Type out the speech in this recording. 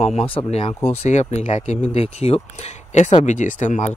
अपनी आँखों से अपने इलाके में देखी हो, ऐसा बीज इस्तेमाल।